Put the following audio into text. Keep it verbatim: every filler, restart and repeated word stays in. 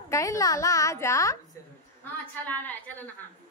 कहीं लाला आ जा। हाँ अच्छा ला रहा है, चलो नहा।